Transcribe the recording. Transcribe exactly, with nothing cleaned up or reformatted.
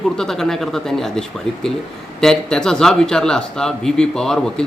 पूर्तता करण्याकरता त्यांनी आदेश पारित केले. त्या त्याचा जाब विचारला असता व्ही बी पवार वकील.